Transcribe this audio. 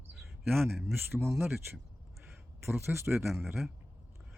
Yani Müslümanlar için protesto edenlere.